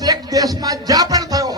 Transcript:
એક દેશમાં જ્યાં પણ થયો.